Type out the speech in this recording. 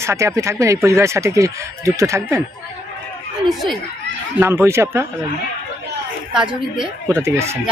সাথে আপনি থাকবেন, এই পরিবারের সাথে কি যুক্ত থাকবেন? হ্যাঁ, নিশ্চয়ই। নাম পরিচয় আপনার? কাজরি দে। কোথা থেকে এসেছেন?